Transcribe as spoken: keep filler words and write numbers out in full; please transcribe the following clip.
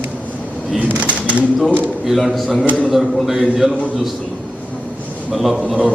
ఈ దీంతో ఇలాంటి సంఘటనలు జరగకుండా ఏం చేయాలో కూడా చూస్తున్నాం. మళ్ళా పునరావృతం.